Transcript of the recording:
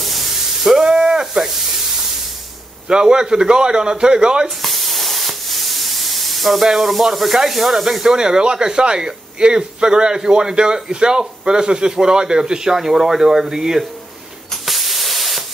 Perfect. So it works with the guide on it too, guys. Not a bad little modification, I don't think so anyway. But like I say, you figure out if you want to do it yourself, but this is just what I do. I'm just showing you what I do over the years.